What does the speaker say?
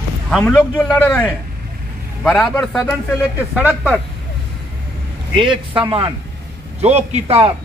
हम लोग जो लड़ रहे हैं बराबर सदन से लेकर सड़क तक एक समान, जो किताब।